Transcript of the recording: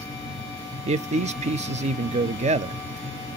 If these pieces even go together.